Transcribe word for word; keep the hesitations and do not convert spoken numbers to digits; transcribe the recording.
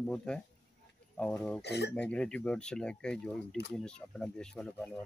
बहुत है और कोई माइग्रेटरी बर्ड से लेकर जो इंडिजिनस अपना देश वाला पाने वाला।